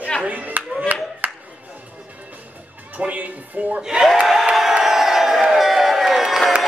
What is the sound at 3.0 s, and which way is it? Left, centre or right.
Speech, right.